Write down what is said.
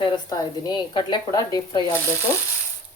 ಸೇರಿಸ್ತಾ ಇದ್ದೀನಿ. ಕಡಲೆ ಕೂಡ ಡೀಪ್ ಫ್ರೈ ಆಗಬೇಕು.